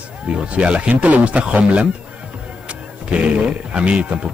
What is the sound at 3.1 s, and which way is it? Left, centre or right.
Speech, right.